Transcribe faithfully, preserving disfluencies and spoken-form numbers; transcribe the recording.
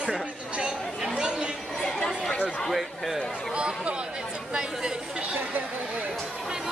That's great hair. Oh God, it's amazing.